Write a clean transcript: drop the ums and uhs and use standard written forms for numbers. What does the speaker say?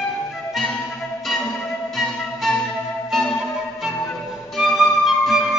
(no speech)